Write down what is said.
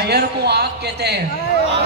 को आग कहते हैं।